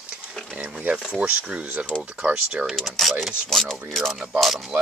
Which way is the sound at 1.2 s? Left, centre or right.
Right.